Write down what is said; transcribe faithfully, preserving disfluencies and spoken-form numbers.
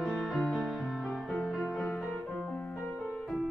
(no speech)